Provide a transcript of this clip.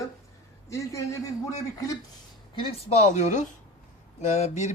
İlk önce biz buraya bir klips bağlıyoruz. Bir